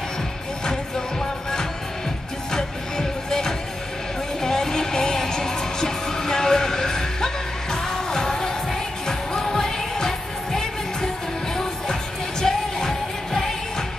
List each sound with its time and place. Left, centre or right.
0.7 s music: centre
7.7 s music of asia: left
9.0 s music: centre